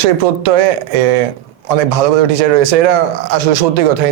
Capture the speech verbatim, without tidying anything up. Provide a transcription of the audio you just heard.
সেই প্রত্যয়ে এ, অনেক ভালো ভালো টিচার রয়েছে, এরা আসলে সত্যি কথা।